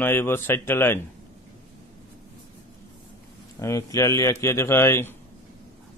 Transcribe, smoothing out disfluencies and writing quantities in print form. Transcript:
আইব চারটা লাইন। আমি ক্লিয়ারলি আঁকিয়ে দেখাই।